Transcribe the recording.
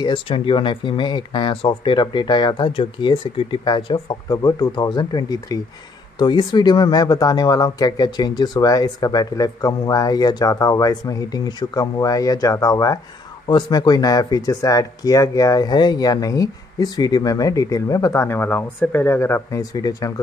S21 FE में एक नया सॉफ्टवेयर अपडेट आया था जो कि है security patch of October 2023। तो इस वीडियो में मैं बताने वाला हूँ क्या क्या चेंजेस हुआ है, इसका बैटरी लाइफ कम हुआ है या ज़्यादा हुआ है, इसमें हीटिंग इशू कम हुआ है या ज़्यादा हुआ है, और उसमें कोई नया फीचर्स ऐड किया गया है या नहीं, इस वीडियो में मैं डिटेल में बताने वाला हूँ। उससे पहले अगर आपने इस वीडियो चैनल को